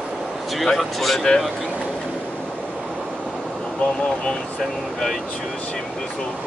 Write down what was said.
18 これで小浜温泉街中心部走行。